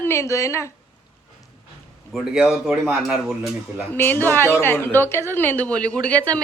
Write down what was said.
मेंदू आहे ना. गुडघ्यावर थोडी मारणार बोललो मी तुला. मेंदू हलका आहे. डोक्यावर बोललोय. डोक्याचाच मेंदू बोलली, गुडघ्याचा.